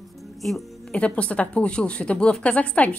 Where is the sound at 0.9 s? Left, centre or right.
Left.